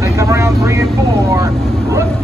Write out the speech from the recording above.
They come around 3 and 4.